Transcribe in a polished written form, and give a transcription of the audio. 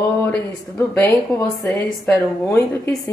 Amores, tudo bem com vocês? Espero muito que sim.